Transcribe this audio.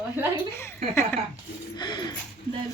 लागले.